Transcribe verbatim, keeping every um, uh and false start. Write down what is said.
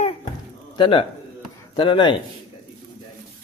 Tak nak? Tak nak naik?